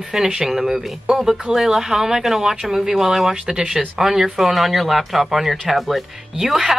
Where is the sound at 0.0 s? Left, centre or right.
Centre.